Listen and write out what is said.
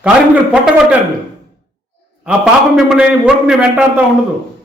కార్మికులు పొట్టగొట్టారు మీరు. ఆ పాపం మిమ్మల్ని ఊరికనే వెంటాడుతూ ఉండదు.